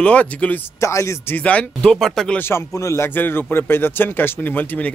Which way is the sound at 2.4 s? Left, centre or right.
Left.